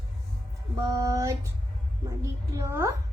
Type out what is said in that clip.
બચ, મારો દીકરો.